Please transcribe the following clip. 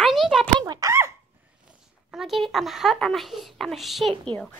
I need that penguin. Ah! I'm gonna give you. I'm gonna shoot you.